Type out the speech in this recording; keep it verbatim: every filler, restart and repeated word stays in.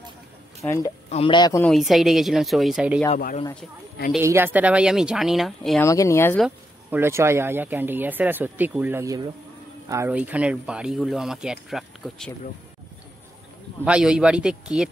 And আমরা এখন ওই সাইডে গেছিলাম, সো ওই সাইডে যাওয়া বারণ আছে। অ্যান্ড এই রাস্তাটা ভাই আমি জানি না, এ আমাকে নিয়ে আসলো, বললো চ যাওয়া যাক। অ্যান্ড এই রাস্তাটা সত্যি কুল লাগিয়ে ব্রো। আর ওইখানের বাড়িগুলো আমাকে অ্যাট্রাক্ট করছে ব্রো। ভাই ওই বাড়িতে কে